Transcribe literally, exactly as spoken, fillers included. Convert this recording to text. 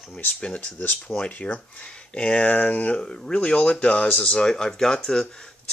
Let me spin it to this point here. And really all it does is I, I've got the